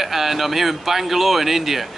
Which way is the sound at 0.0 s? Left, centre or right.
Centre.